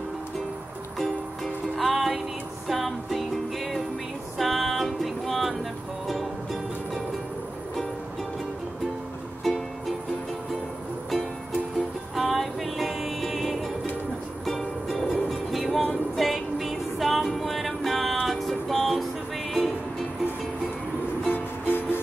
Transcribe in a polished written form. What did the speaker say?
I need something, give me something wonderful. I believe he won't take me somewhere I'm not supposed to be.